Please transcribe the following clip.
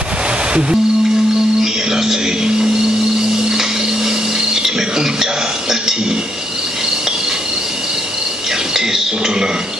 Ni la se. Itime unta lati. Yante sotola.